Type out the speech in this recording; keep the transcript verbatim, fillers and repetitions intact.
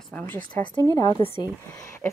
I was just testing it out to see if